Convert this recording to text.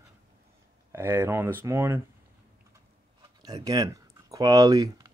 I had on this morning. Again, quality.